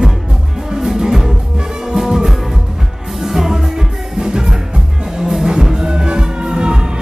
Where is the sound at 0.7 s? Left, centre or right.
Centre.